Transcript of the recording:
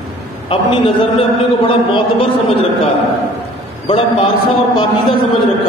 अपनी नज़र में अपने को बड़ा मोतबर समझ रखा है, बड़ा पारसा और पाकीज़ा समझ रखा।